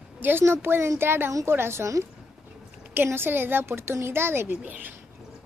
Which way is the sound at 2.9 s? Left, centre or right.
Right.